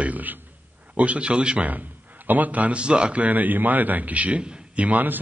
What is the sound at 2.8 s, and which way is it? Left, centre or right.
A man's voice, centre.